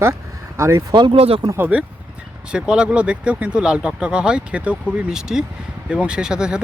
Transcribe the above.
আর এই ফলগুলো যখন হবে সে কলাগুলো দেখতেও কিন্তু লাল টকটকা হয়, খেতেও খুবই মিষ্টি এবং সে সাথে সাথে।